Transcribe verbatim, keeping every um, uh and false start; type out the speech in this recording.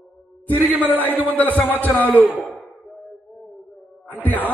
తిరిగి మరలా ఐదు వందల సంవత్సరాలు అంటే.